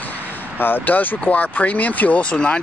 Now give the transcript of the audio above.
It does require premium fuel, so